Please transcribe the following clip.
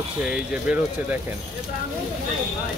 এই যে বের হচ্ছে দেখেন।